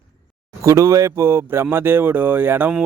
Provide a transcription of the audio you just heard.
కుడివైపు బ్రహ్మదేవుడు, ఎడమ.